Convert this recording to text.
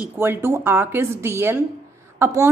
Equal to arc is dl upon.